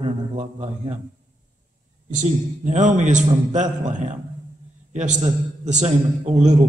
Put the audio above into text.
And loved by him. You see, Naomi is from Bethlehem. Yes, the same old little